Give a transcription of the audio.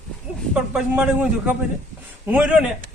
પણ પછી મારે હું જો ખબર છે, હું રહ્યો ને.